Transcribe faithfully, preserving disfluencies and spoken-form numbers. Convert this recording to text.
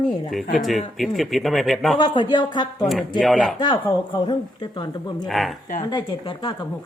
นี่ล่ะ ถือคือถือผิดคือผิดนะแม่เพชรเนาะ เพราะว่าข่อยเดียวคักตอน อืม เจ็ด เดียวแล้ว แปดเก้าเขาเขาทั้งแต่ตอนตะบมเฮ็ด อ่า มันได้เจ็ดแปดเก้ากับหก